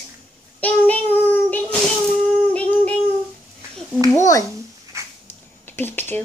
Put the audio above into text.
Ding, ding, ding, ding, ding, ding. 1. Pikachu.